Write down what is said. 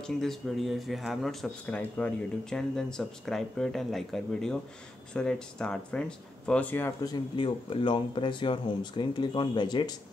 Watching this video, if you have not subscribed to our YouTube channel, then subscribe to it and like our video. So let's start, friends. First, you have to simply long press your home screen, click on widgets.